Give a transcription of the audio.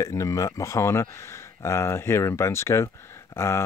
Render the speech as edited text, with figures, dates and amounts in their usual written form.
In the Mahana here in Bansko.